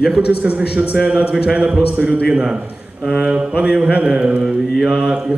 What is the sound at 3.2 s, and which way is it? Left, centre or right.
Speech, right.